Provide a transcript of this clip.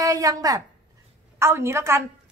ยังแบบ เอาอย่างนี้แล้วกัน